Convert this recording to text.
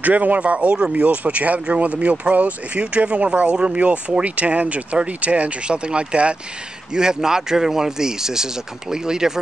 Driven one of our older mules, but you haven't driven one of the Mule Pros. If you've driven one of our older Mule 4010s or 3010s or something like that, you have not driven one of these. This is a completely different